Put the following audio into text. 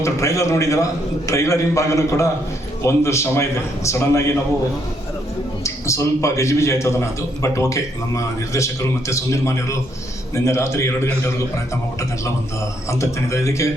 Trailer ನೋಡಿದಿರ, trailer ಹಿಂಭಾಗನೂ ಕೂಡ ಒಂದು ಶ್ರಮ ಇದೆ. ಸಡನ್ ಆಗಿ ನಾವು ಸ್ವಲ್ಪ ಗಜಿಬಿಜಿ ಆಯ್ತು ಅದನ್ನು ಅದು. ಬಟ್ ಓಕೆ, ನಮ್ಮ ನಿರ್ದೇಶಕರು ಮತ್ತು ಸುನಿಲ್ ಮಾನಿಯವರು ನಿನ್ನೆ ರಾತ್ರಿ 2 ಗಂಟೆವರೆಗೂ ಪ್ರಯತ್ನ ಮಾಡ್ಬಿಟ್ಟು ಅದನ್ನೆಲ್ಲ ಒಂದು ಹಂತಕ್ಕೆ ತಂದಿದ್ದಾರೆ. ಇದಕ್ಕೆ.